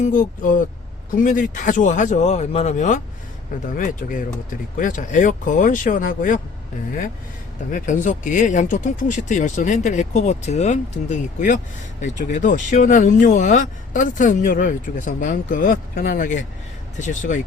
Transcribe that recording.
대한민국 국민들이 다 좋아하죠, 웬만하면. 그 다음에 이쪽에 이런 것들이 있고요. 자, 에어컨 시원하고요. 예. 그 다음에 변속기, 양쪽 통풍 시트, 열선 핸들, 에코 버튼 등등 있고요. 이쪽에도 시원한 음료와 따뜻한 음료를 이쪽에서 마음껏 편안하게 드실 수가 있고요.